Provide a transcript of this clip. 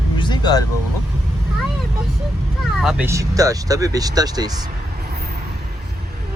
Müze galiba bu. Hayır, Beşiktaş. Ha, Beşiktaş. Tabii Beşiktaş'tayız.